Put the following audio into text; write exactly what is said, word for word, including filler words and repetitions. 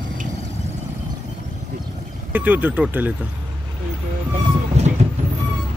किती होते टोटल इथं? एक पन्नास लोक.